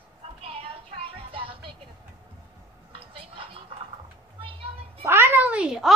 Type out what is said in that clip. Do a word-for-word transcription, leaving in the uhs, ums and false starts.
Okay, I'll try that. I'm taking a Finally!